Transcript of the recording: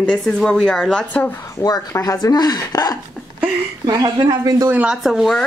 This is where we are. Lots of work. My husband has been doing lots of work.